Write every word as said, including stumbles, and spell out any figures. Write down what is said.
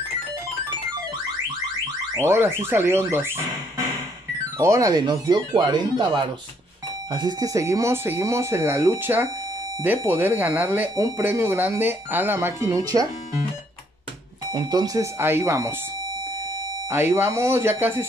Ahora sí salieron dos. Órale, nos dio cuarenta varos. Así es que seguimos, seguimos en la lucha de poder ganarle un premio grande a la maquinucha. Entonces ahí vamos. Ahí vamos, ya casi.